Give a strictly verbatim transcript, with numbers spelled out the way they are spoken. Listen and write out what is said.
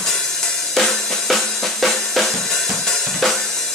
(no speech)